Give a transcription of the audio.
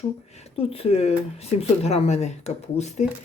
Тут 700 грам у мене капусти.